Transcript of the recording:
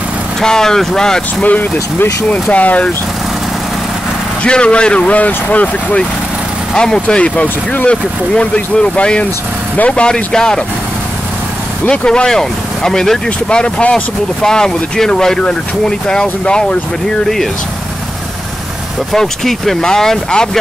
Tires ride smooth. It's Michelin tires. Generator runs perfectly. I'm going to tell you, folks, if you're looking for one of these little vans, nobody's got them. Look around. I mean, they're just about impossible to find with a generator under $20,000, but here it is. But folks, keep in mind, I've got